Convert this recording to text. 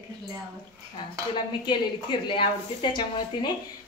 हा, तिला मी केलेली खीर लय आवडते, त्याच्यामुळे तिने.